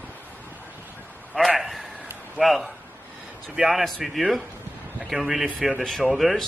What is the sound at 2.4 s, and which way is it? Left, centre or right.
Speech, centre.